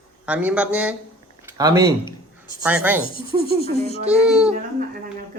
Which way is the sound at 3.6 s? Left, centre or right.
Centre.